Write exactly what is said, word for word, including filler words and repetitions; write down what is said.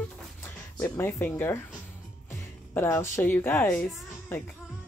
With my finger. But I'll show you guys like.